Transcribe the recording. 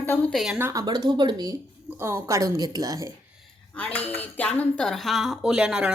होते यांना आबडधोबड मी काढून घेतलं आहे. आणि त्यानंतर हा ओल्या नारळाचा.